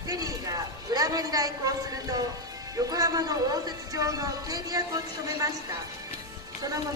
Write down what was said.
ペリーが浦間に来航すると、横浜の応接場の警備役を務めました。その後。